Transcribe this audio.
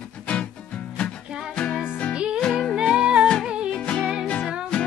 God rest ye merry gentlemen.